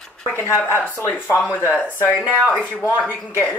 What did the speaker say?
We can have absolute fun with it. So now if you want, you can get